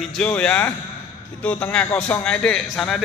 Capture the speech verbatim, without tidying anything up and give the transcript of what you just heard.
Hijau ya. Itu tengah kosong, ayo Dek, sana Dek.